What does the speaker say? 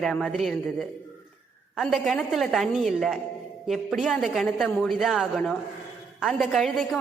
மாதிரி இருந்தது. அந்த கிணத்துல தண்ணி இல்லை. எப்படியும் அந்த கிணத்தை மூடிதான் ஆகணும். அந்த கழுதைக்கும்.